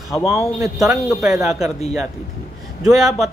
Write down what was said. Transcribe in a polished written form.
हवाओं में तरंग पैदा कर दी जाती थी। जो यह।